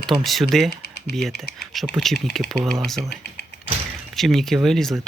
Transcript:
Потім сюди б'єте, щоб подшипники повилазили. Подшипники вилізли.